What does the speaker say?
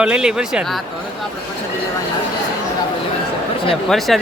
લઈ લઈ પ્રસાદી. હા, તો હવે તો આપણે પ્રસાદી લેવાની આવી જશે. આપણે લેવાની છે પ્રસાદી. અને પ્રસાદી.